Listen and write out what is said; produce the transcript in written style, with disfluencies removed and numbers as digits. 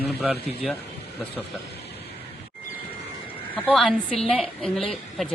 നിങ്ങൾ പ്രാർത്ഥിക്കുക. Best of luck. അപ്പോൾ അൻസിലിനെ നിങ്ങൾ.